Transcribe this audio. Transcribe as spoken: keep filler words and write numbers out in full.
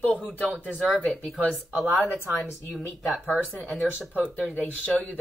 People who don't deserve it, because a lot of the times you meet that person and they're supposed, they show you